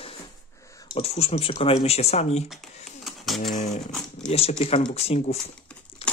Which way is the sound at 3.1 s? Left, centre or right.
Centre.